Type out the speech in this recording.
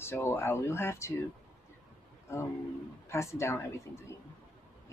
So I will have to pass it down everything to him.